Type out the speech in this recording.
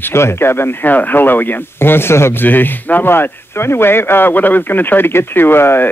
Go ahead. Kevin, hello again. What's up, G? Not a lot. So anyway, what I was going to try to get to